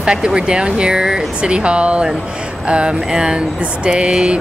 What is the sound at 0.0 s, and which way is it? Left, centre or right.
Speech, centre.